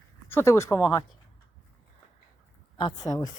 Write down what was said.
Що ти будеш допомагати? А це ось.